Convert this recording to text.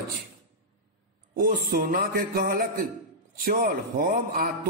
अछि। ओ सोना के कहलक, चल हम आ।